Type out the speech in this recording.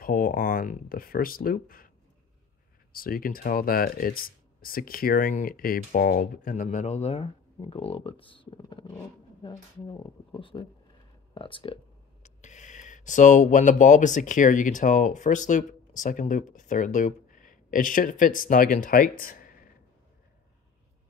Pull on the first loop. So you can tell that it's securing a bulb in the middle there. You can go a little bit, yeah, a little bit closer. That's good. So when the bulb is secure, you can tell first loop, second loop, third loop. It should fit snug and tight.